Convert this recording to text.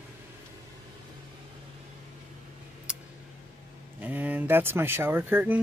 And that's my shower curtain.